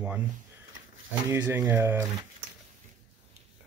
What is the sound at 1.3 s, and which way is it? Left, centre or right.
Speech, right.